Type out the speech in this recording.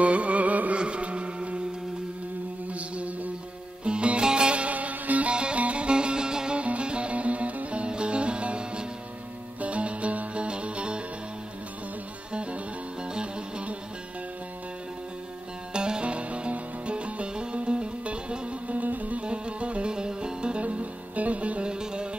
Öptüğün zaman.